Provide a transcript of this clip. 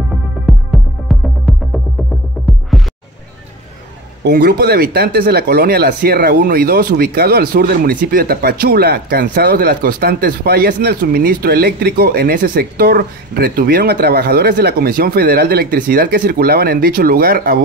Un grupo de habitantes de la colonia La Sierra 1 y 2, ubicado al sur del municipio de Tapachula, cansados de las constantes fallas en el suministro eléctrico en ese sector, retuvieron a trabajadores de la Comisión Federal de Electricidad que circulaban en dicho lugar a